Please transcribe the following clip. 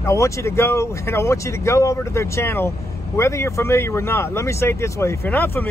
I want you to go and I want you to go over to their channel, whether you're familiar or not. Let me say it this way. If you're not familiar,